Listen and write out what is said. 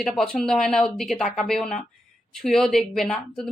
যেটা পছন্দ হয় না ওর দিকে তাকাবেও না, ছুঁয়েও দেখবে না। তো।